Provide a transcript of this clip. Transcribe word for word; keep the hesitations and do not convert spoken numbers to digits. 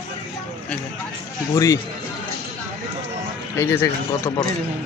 এই যে ঘুড়ি, এই যে দেখেন কত বড়।